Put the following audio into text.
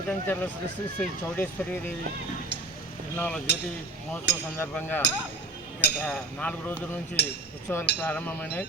శ్రీ శ్రీ శ్రీ చౌడేశ్వరీదేవి తిరునాళ్ళ జ్యోతి మహోత్సవం సందర్భంగా గత 4 రోజుల నుంచి ఉత్సవాలు ప్రారంభమైనాయి.